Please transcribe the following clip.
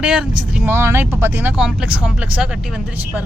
இருந்துச்சு தெரியுமா? ஆனால் இப்போ பார்த்தீங்கன்னா காம்ப்ளெக்ஸாக கட்டி வந்துருச்சு பாருங்க.